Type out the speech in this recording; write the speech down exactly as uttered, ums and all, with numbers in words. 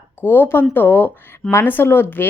కోపంతో మనసులో ద్వే.